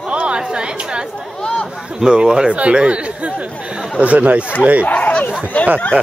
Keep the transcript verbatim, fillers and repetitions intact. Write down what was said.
Oh, hasta entra, hasta. No, what a play. That's a nice play.